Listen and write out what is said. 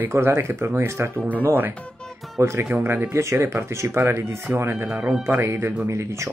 Ricordare che per noi è stato un onore, oltre che un grande piacere, partecipare all'edizione della Rome Parade del 2018.